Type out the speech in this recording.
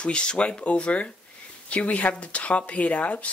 If we swipe over, here we have the top paid apps.